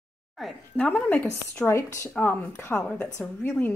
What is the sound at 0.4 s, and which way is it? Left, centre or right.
Speech, centre.